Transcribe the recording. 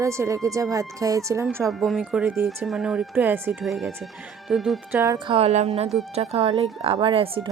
ছেলেকে যা ভাত খাইয়েছিলাম সব বমি করে দিয়েছে, মানে ওর একটু অ্যাসিড হয়ে গেছে। তো দুধটা আর খাওয়ালাম না, দুধটা খাওয়ালে আবার অ্যাসিড।